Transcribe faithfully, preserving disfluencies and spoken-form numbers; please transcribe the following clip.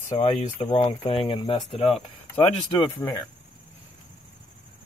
So I used the wrong thing and messed it up. So I just do it from here.